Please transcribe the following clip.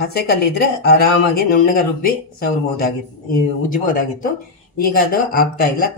ಹಸೆ ಕಲ್ಲಿದ್ರೆ ಆರಾಮಾಗಿ ನುಣ್ಣಗೆ ರುಬ್ಬಿ ಸವರ್ಬೋದಾಗಿತ್ತು, ಉಜ್ಬೋದಾಗಿತ್ತು. ಈಗ ಅದು ಆಗ್ತಾ ಇಲ್ಲ.